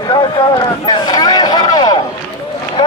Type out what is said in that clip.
Čuje se mnou!